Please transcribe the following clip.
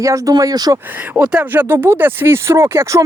Я ж думаю, що оте вже добуде свій срок, якщо.